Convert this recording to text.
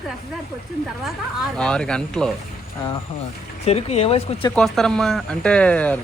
Crush దగ్గరికి వచ్చిన తర్వాత 6 గంటలు. ఆహా. చెరుకు ఏ వయసుకు వచ్చే కోస్తారమ్మా? అంటే?